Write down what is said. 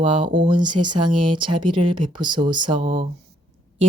온 세상에 자비를 베푸소서.